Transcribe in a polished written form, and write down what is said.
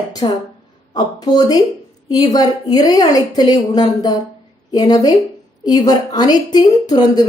கற்றார். அப்போதே இவர் இறை அழைத்தலை உணர்ந்தார். எனவே இவர் அனைத்தையும் துறந்து.